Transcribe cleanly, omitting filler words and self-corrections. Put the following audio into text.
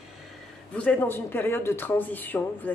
Vous êtes dans une période de transition, vous